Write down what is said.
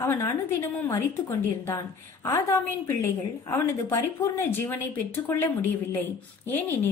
அவன் அனுதினமும் மரித்துக் கொண்டிருந்தான். ஆதாமின் பிள்ளைகள் அவனது பரிபூர்ண ஜீவனை பெற்றுக்கொள்ள முடியவில்லை. ஏனெனில்